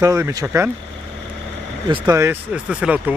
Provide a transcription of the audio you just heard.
Estado de Michoacán. Este es el autobús.